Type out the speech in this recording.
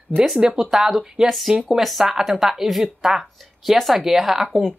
Desse deputado e assim começar a tentar evitar que essa guerra aconteça.